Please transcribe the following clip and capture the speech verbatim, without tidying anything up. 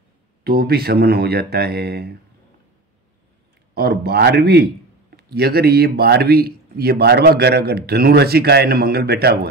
तो भी समन हो जाता है। और बारहवीं, अगर ये बारहवीं ये बारहवां घर अगर धनु राशि का है ना मंगल बैठा हुआ।